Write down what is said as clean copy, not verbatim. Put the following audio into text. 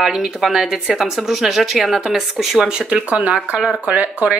Limitowana edycja, tam są różne rzeczy, ja natomiast skusiłam się tylko na Color.